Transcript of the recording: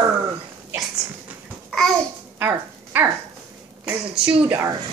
Yes. R. R. There's a chewed R.